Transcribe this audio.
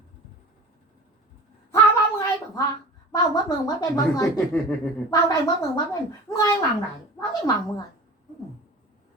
พอว่าเมื่อยบ่พอเว้าเมื่อมือเมื่อเป็นบ่เมื่อย เว้าได้เมื่อมือเมื่อเป็นเมื่อยหวังไหนว่าไม่หวังเมื่อย